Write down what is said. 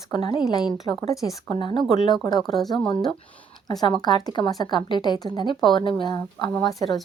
చేసుకున్నాను. ఇలా ఇంట్లో కూడా చేసుకున్నాను. గుడిలో కూడా ఒకరోజు ముందు కార్తీక మాసం కంప్లీట్ అవుతుందని పౌర్ణమి అమావాస్య రోజు.